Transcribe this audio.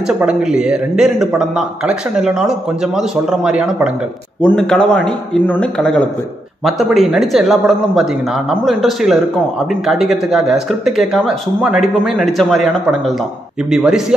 நடித்த படங்கள்லயே ரெண்டே ரெண்டு படம் தான் கலெக்ஷன் இல்லைனாலும் கொஞ்சமாவது சொல்ற மாதிரியான படங்கள். ஒன்று களவாணி, இன்னொன்று கலகலப்பு. மற்றபடி நடித்த எல்லா படங்களும் பார்த்தீங்கன்னா நம்மளும் இண்டஸ்ட்ரியில் இருக்கோம் அப்படின்னு காட்டிக்கிறதுக்காக ஸ்கிரிப்ட் கேட்காம சும்மா நடிப்புமே நடித்த மாதிரியான படங்கள் தான். இப்படி வரிசையாக.